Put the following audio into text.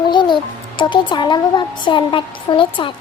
ভুলিনি, তোকে জানাবো ভাবছিলাম, বাট ফোনে চার্জ।